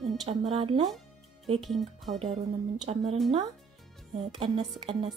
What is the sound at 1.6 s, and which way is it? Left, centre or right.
Speech, centre.